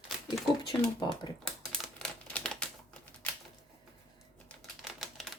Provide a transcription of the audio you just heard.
І копчену паприку.